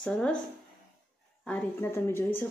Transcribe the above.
સરસ. આ રીતના તમે જોઈ શકો.